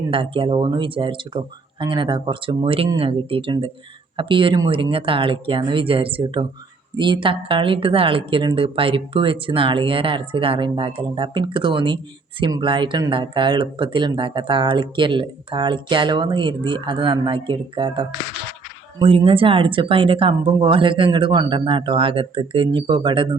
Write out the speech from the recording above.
ഉണ്ടാക്കിയാലോ എന്ന് വിചാരിച്ചു കേട്ടോ. അങ്ങനെ അതാ കുറച്ച് മുരിങ്ങ കിട്ടിയിട്ടുണ്ട്. അപ്പോൾ ഈ ഒരു മുരിങ്ങ താളിക്കാമെന്ന് വിചാരിച്ചു കേട്ടോ. ഈ തക്കാളി ഇട്ട് താളിക്കലുണ്ട്, പരിപ്പ് വെച്ച് നാളികേരം അരച്ച് കറി ഉണ്ടാക്കലുണ്ട്. അപ്പം എനിക്ക് തോന്നി സിമ്പിളായിട്ട് ഉണ്ടാക്കുക, എളുപ്പത്തിൽ ഉണ്ടാക്കുക, താളിക്കാലോ എന്ന് കരുതി അത് നന്നാക്കി എടുക്കുക കേട്ടോ. മുരിങ്ങ ചാടിച്ചപ്പോൾ അതിന്റെ കമ്പും കോലൊക്കെ ഇങ്ങോട്ട് കൊണ്ടുവന്ന കേട്ടോ അകത്തേക്ക്. ഇനിയിപ്പോൾ ഇവിടെ.